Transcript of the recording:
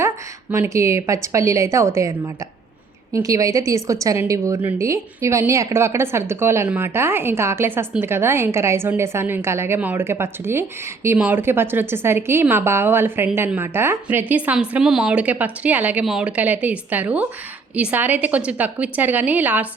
మనకి పచ్చి పల్లీలు అయితే అవుతాయి అన్నమాట. ఇంక ఇవైతే తీసుకొచ్చానండి ఊరు నుండి. ఇవన్నీ ఎక్కడొక్కడ సర్దుకోవాలన్నమాట. ఇంకా ఆకలేసేస్తుంది కదా, ఇంకా రైస్ వండేసాను. ఇంకా అలాగే మామిడికాయ పచ్చడి. ఈ మామిడికాయ పచ్చడి వచ్చేసరికి మా బావ వాళ్ళ ఫ్రెండ్ అనమాట. ప్రతి సంవత్సరము మామిడికాయ పచ్చడి అలాగే మామిడికాయలు అయితే ఇస్తారు. ఈసారి అయితే కొంచెం తక్కువ ఇచ్చారు, కానీ లాస్ట్